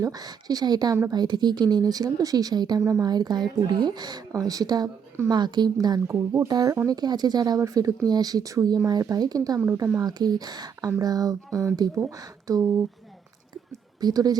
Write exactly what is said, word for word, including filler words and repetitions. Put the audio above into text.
সেই শাড়িটা আমরা বাড়ি থেকেই কিনে এনেছিলাম। তো সেই শাড়িটা আমরা মায়ের গায়ে পরিয়ে সেটা মাকেই দান করবো। ওটার অনেকে আছে যারা আবার ফেরত নিয়ে আসে ছুঁইয়ে মায়ের পায়ে, কিন্তু আমরা ওটা মাকেই আমরা দেবো। তো ভেতরে।